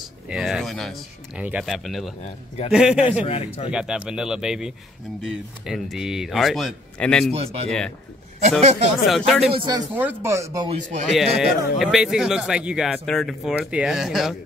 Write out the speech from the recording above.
Yeah. It was really nice. And he got that vanilla. Yeah. You got that nice erratic target. You got that vanilla, baby. Indeed. Indeed. All right. We split. And then split, by the way. So third and it says fourth, but we split. Yeah. It basically looks like you got third and fourth. Yeah, you know.